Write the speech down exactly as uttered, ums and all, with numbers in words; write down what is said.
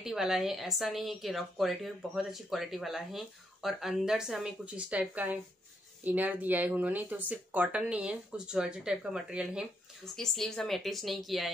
वाला है, ऐसा नहीं है कि रफ क्वालिटी है, बहुत अच्छी क्वालिटी वाला है। और अंदर से हमें कुछ इस टाइप का है इनर दिया है उन्होंने, तो सिर्फ कॉटन नहीं है, कुछ जॉर्जेट टाइप का मटेरियल है। इसकी स्लीव्स हमें अटैच नहीं किया है।